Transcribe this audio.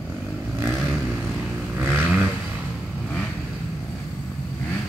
(no speech)